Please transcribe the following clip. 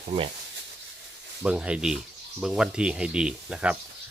คุณแม่ เบิ่งให้ดี เบิ่งวันที่ให้ดีนะครับ